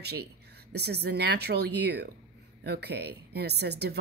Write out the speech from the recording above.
This is the natural you. Okay, and it says divine.